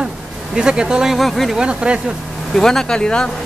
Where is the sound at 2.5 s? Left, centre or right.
Centre.